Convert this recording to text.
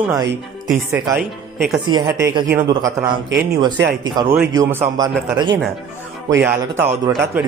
3 31 161 කියන දුරකථන අංකයෙන් නිවසේ අයිතිකරුවෝ ඍජුවම සම්බන්ධ කරගෙන ඔයාලට තවදුරටත් වැඩි.